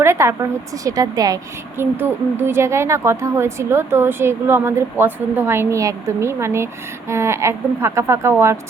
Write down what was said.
করে তারপর হচ্ছে সেটা দেয়। কিন্তু দুই জায়গায় না কথা হয়েছিল, তো সেগুলো আমাদের পছন্দ হয়নি একদমই, মানে একদম ফাঁকা ফাঁকা ওয়ার্ক।